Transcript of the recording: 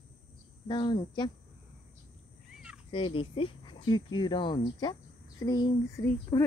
ロンちゃん。スリスリ、救急ロンちゃん。スリンスリ。これ。